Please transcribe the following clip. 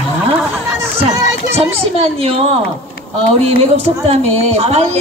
자, 잠시만요. 우리 외국 속담에 빨리.